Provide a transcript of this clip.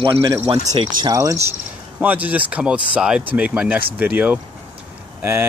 1 minute, one take challenge. I wanted to just come outside to make my next video.